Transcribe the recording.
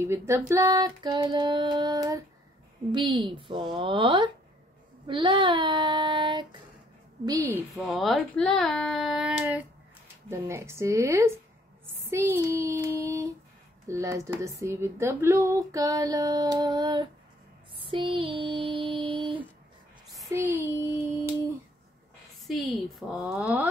With the black color. B for black. B for black. The next is C. Let's do the C with the blue color. C, C, C for